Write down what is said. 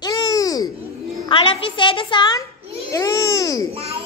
L. All of you say the sound. L.